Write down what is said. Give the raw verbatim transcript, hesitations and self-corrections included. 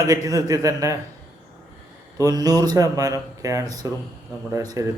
അകറ്റി നിർത്തിയാൽ തന്നെ തൊണ്ണൂറ് ശതമാനം ക്യാൻസറും നമ്മുടെ ശരീരത്തിൽ.